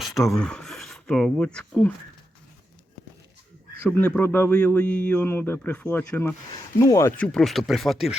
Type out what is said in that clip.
Ставив вставочку, щоб не продавило її, воно де прихвачено. Ну, а цю просто прихватив.